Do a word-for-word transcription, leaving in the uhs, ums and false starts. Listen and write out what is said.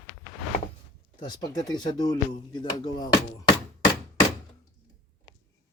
Tapos pagdating sa dulo, ginagawa ko,